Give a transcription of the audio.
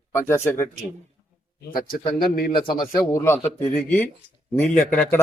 Panchayat secretary ఖచ్చితంగా నీళ్ల సమస్య ఊర్లో అంతా తిరిగి నీళ్లు ఎక్కడెక్కడ.